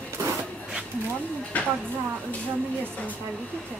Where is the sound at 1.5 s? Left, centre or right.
Left.